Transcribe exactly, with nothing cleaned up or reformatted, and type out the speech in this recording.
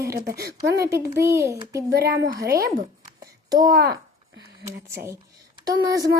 Гриби. Коли ми підбі... підберемо гриб, то цей, то ми зможемо.